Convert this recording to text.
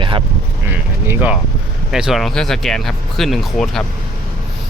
ครับอันนี้ก็ในส่วนของเครื่องสแกนครับขึ้นหนึ่งโค้ดครับ